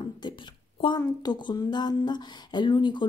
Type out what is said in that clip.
Per quanto condanna, è l'unico.